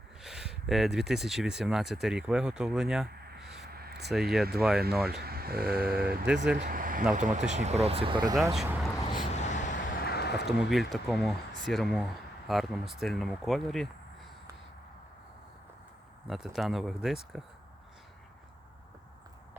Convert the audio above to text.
2018 рік виготовлення. Це є 2.0 дизель на автоматичній коробці передач. Автомобіль в такому сірому гарному стильному кольорі. На титанових дисках.